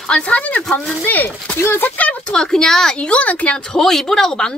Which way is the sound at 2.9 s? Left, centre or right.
Left.